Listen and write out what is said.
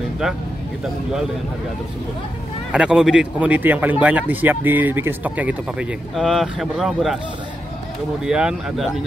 Pemerintah, kita menjual dengan harga tersebut. Ada komoditi yang paling banyak disiap dibikin stoknya gitu Pak PJ? Yang pertama beras, kemudian ada minyak.